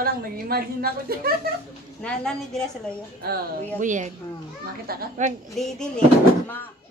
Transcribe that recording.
Lang nag-imagine ako dyan. Na ni dira sa layo. Oo. Buyag. Buyag. Makita ka? Di dili ma.